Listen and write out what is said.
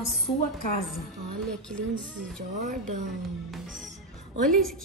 Sua casa. Olha que lindos esses Jordans. Olha esse aqui.